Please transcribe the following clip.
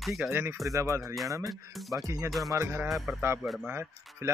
ठीक है, यानी फरीदाबाद हरियाणा में। बाकी यहाँ जो हमारा घर है प्रतापगढ़ में है। फिलहाल।